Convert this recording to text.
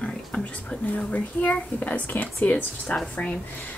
Alright, I'm just putting it over here. You guys can't see it, it's just out of frame.